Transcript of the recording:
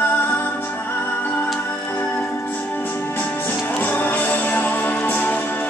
Sometimes.